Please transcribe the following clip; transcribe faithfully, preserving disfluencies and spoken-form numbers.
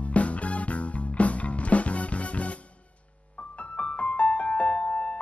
(no speech)